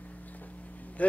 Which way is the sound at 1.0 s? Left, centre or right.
Left.